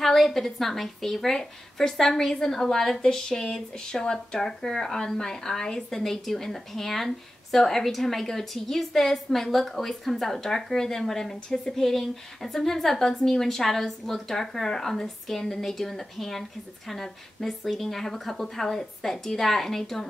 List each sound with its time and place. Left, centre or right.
0.0 s speech: centre
5.9 s speech: centre